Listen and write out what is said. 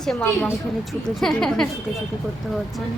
এখানে ছুটে ছুটে ওখানে ছুটে ছুটে করতে হচ্ছে।